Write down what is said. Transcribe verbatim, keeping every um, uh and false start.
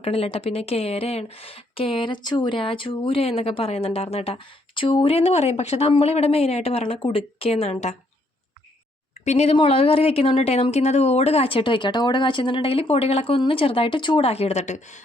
ഓർക്കണില്ല കേട്ടോ. പിന്നെ കേരയാണ്, കേരച്ചൂര, ചൂര എന്നൊക്കെ പറയുന്നുണ്ടായിരുന്നു കേട്ടോ. ചൂര എന്ന് പറയും, പക്ഷെ നമ്മളിവിടെ മെയിനായിട്ട് പറയണ കുടുക്കയെന്നാണ് കേട്ടോ. പിന്നെ ഇത് മുളക് കറി വെക്കുന്നുണ്ടിട്ടേ നമുക്കിന്നത് ഓട് കാച്ചിട്ട് വെക്കാം കേട്ടോ. ഓട് കാച്ചുന്നുണ്ടെങ്കിൽ പൊടികളൊക്കെ ഒന്ന് ചെറുതായിട്ട് ചൂടാക്കി എടുത്തിട്ട്.